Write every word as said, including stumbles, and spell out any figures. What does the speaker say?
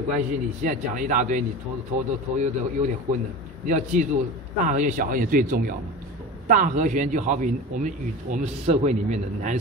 关系，你现在讲了一大堆，你头头都头有点有点昏了。你要记住，大和弦、小和弦最重要嘛。大和弦就好比我们与我们社会里面的男。